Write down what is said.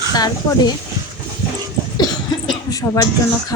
তারপরে সবার জন্য।